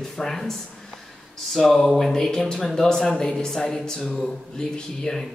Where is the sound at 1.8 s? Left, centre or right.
Centre.